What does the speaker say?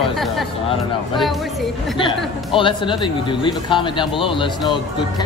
Though, so I don't know. But well, we'll see. Yeah. Oh, that's another thing you do. Leave a comment down below and let us know a good